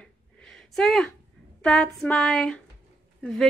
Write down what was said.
So yeah, that's my video.